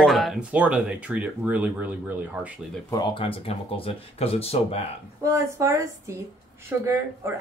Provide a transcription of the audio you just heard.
In Florida, they treat it really, really, really harshly. They put all kinds of chemicals in because it's so bad. Well, as far as teeth, sugar or